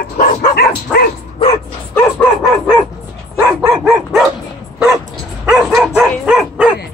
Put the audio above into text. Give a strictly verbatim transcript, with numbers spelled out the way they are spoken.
네.